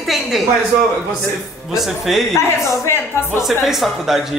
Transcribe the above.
Entender. Mas ó, você fez... Tá resolvendo? Tá soltando? Você fez faculdade